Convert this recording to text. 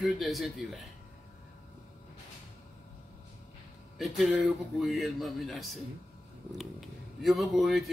Que des intérêts. Enterè yo poko reyèlman menase. Yo poko rete.